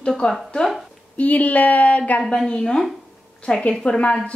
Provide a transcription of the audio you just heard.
Cotto, il galbanino, cioè che è il formaggio.